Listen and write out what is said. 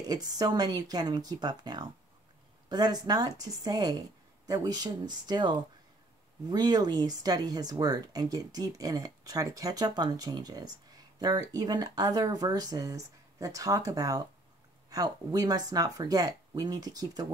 It's so many you can't even keep up now. But that is not to say that we shouldn't still really study his word and get deep in it, try to catch up on the changes. There are even other verses that talk about how we must not forget. We need to keep the